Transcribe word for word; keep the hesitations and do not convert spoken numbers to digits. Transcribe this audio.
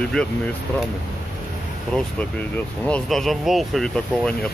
Бедные страны. Просто пиздец. У нас даже в Волхове такого нет.